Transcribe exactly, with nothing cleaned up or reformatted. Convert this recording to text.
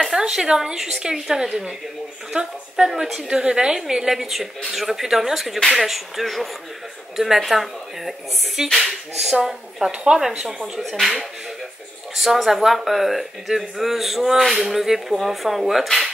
Matin, j'ai dormi jusqu'à huit heures trente. Pourtant, pas de motif de réveil, mais l'habitude. J'aurais pu dormir parce que du coup, là, je suis deux jours de matin euh, ici, sans, enfin trois même si on compte le samedi, sans avoir euh, de besoin de me lever pour enfant ou autre.